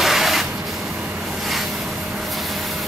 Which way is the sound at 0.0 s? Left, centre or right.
Centre.